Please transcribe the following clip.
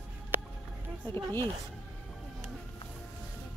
Look at these.